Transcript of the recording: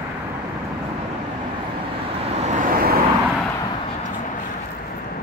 (no speech)